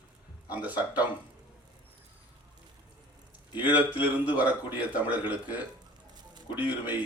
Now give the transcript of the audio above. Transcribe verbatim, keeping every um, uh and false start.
அந்த சட்டம் ஈழத்திலிருந்து வரக்கூடிய தமிழர்களுக்கு குடியுரிமை.